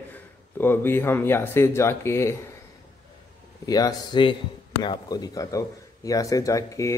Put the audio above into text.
तो अभी हम यहाँ से जाके, यहाँ से मैं आपको दिखाता हूँ, यहाँ से जाके।